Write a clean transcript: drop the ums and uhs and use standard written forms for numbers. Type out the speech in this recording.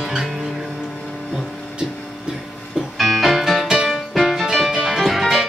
1, 2, 3, 4.